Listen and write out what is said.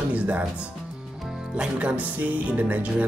Is that, like you can say in the Nigerian